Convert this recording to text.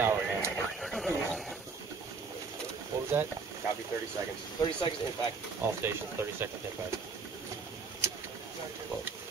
Hour now. What was that? Copy 30 seconds. 30 seconds to impact. All stations, 30 seconds impact.